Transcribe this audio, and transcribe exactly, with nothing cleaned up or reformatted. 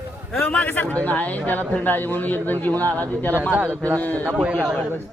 कुठं नाही, त्याला थंड आली म्हणून एक जण घेऊन आला, ते त्याला मारलं त्यानं.